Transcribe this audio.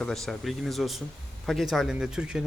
Arkadaşlar, bilginiz olsun. Paket halinde Türkiye'nin